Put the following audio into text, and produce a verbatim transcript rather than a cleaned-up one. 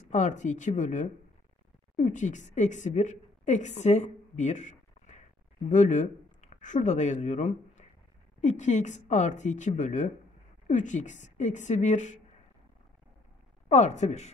Artı iki bölü üç x eksi bir eksi bir bölü, şurada da yazıyorum, iki x artı iki bölü üç x eksi bir artı bir.